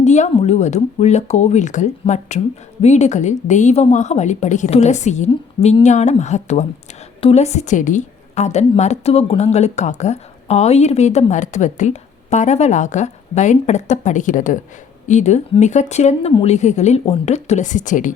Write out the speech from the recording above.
India முழுவதும் உள்ள கோவில்கள் மற்றும் வீடுகளில் தெய்வமாக வழிபடுகிறது. துளசியின் விஞ்ஞான மகத்துவம். துளசி செடி அதன் மருத்துவ குணங்களுக்காக ஆயுர்வேத மருத்துவத்தில் பரவலாக பயன்படுத்தப்படுகிறது. இது மிகச்சிறந்த மூலிகைகளில் ஒன்று துளசி செடி.